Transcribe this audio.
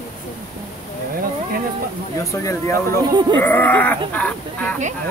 Yo soy el diablo. ¿Qué?